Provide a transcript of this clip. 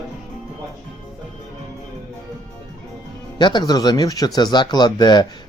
Я так зрозумів, що це заклад, де